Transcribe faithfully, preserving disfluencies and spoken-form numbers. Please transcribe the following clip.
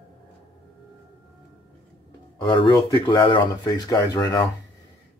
I got a real thick lather on the face, guys, right now.